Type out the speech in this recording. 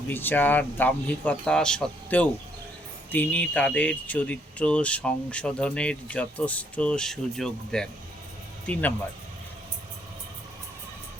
বিচার, দাম্ভিকতা সত্ত্বেও তিনি তাদের চরিত্র সংশোধনের যথেষ্ট সুযোগ দেন। 3 নম্বর।